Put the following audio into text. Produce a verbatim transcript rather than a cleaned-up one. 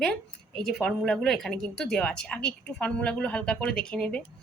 এই যে ফর্মুলাগুলো এখানে কিন্তু দেওয়া আছে, আগে একটু ফর্মুলাগুলো হালকা করে দেখে নেবে।